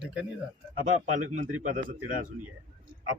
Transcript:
ठिकाणी जातात. आबा, पालकमंत्री पदाचा तिढा अजूनही आहे.